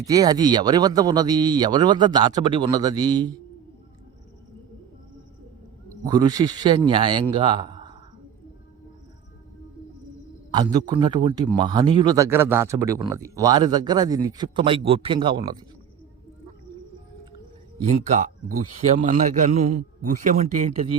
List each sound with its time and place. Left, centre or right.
0.0 s a man's voice: centre
6.1 s a man's voice: centre
10.5 s a man's voice: centre
17.8 s speech: right